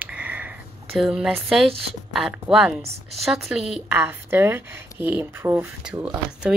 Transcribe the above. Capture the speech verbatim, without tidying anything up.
Two messages at once. Shortly after, he improved to a three.